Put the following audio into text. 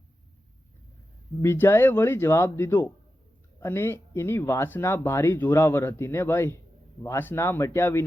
બીજાએ વળી જવાબ દીધો, અને એની વાસના ભારી જોરાવર હતી ને ભાઈ, વાસના મટ્યા વિના.